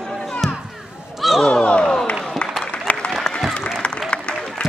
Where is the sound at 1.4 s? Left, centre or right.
Centre.